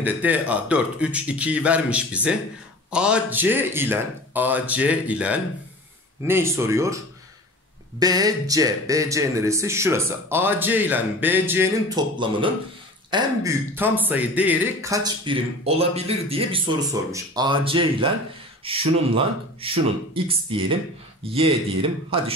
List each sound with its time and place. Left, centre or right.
0.0 s speech: centre
8.0 s speech: centre